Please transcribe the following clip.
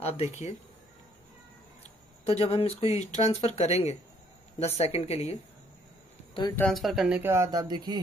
आप देखिए, तो जब हम इसको हीट ट्रांसफ़र करेंगे 10 सेकंड के लिए, तो हीट ट्रांसफ़र करने के बाद आप देखिए।